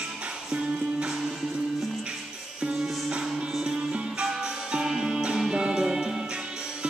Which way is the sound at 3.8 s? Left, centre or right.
Right.